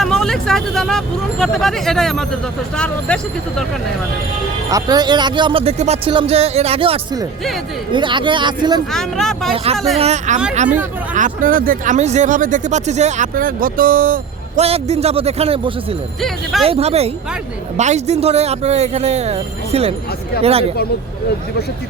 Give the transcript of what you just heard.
মৌলিক চাহিদা যেন পূরণ করতে পারি, এটাই আমাদের যথেষ্ট, আর বেশি কিছু দরকার নেই আমাদের। আপনারা এর আগে আমরা দেখতে পাচ্ছিলাম যে এর আগেও আসছিলেন। জি জি। এর আগে আসছিলেন। আমরা 22 সালে আপনারা আমি যেভাবে দেখতে পাচ্ছি যে আপনারা গত কয়েকদিন যাবত এখানে বসেছিলেন। জি, এইভাবেই 22 দিন। 22 দিন ধরে আপনারা এখানে ছিলেন এর আগে। দিবসের।